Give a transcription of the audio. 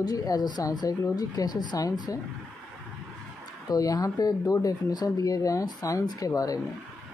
As a science, psychology कैसे science है? तो यहाँ पे दो डेफिनेशन दिए गए हैं साइंस के बारे में।